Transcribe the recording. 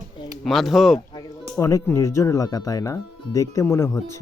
মাধব। অনেক নির্জন এলাকা, তাই না? দেখতে মনে হচ্ছে।